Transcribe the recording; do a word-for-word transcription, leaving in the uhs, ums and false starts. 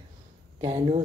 কেন?